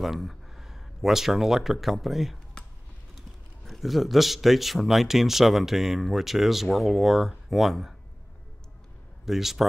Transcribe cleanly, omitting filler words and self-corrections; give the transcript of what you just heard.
Western Electric Company. This dates from 1917, which is World War I. These